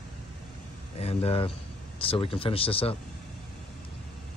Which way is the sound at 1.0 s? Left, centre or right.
Centre.